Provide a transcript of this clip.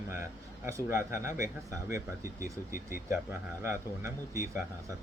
Asurā dānaveghasā, vepacitti sucitti ca, pahārādo namucī saha.